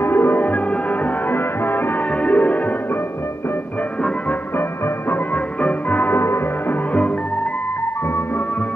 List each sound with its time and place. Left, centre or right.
0.0 s music: left
2.2 s music: left
5.1 s music: left